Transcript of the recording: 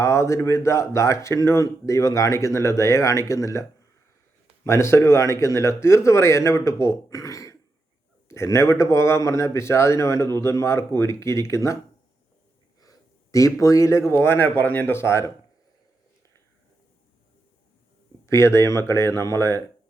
യാതൊരുവിധ ദാക്ഷിണ്യവും ദൈവം കാണിക്കുന്നില്ല, ദയ കാണിക്കുന്നില്ല, മനസ്സലിവ് കാണിക്കുന്നില്ല. തീർത്ത് പറയും, എന്നെ വിട്ട് പോ. എന്നെ വിട്ട് പോകാൻ പറഞ്ഞാൽ പിശാചിനും അവന്റെ ദൂതന്മാർക്കും ഒരുക്കിയിരിക്കുന്ന തീപ്പൊയ്യിലേക്ക് പോകാനാണ് പറഞ്ഞതിന്റെ സാരം. പ്രിയ ദൈവമക്കളെ, നമ്മളെ